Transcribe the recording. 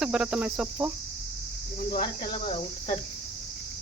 ಬರುತ್ತಮ್ಮ ಈ ಸೊಪ್ಪು? ಒಂದು ವಾರಕ್ಕೆಲ್ಲ ಹುಟ್ಟುತ್ತದೆ.